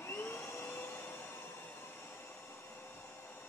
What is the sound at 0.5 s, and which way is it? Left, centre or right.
Train, left.